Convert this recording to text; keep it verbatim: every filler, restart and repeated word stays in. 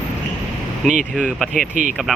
นี่คือประเทศที่กำลัง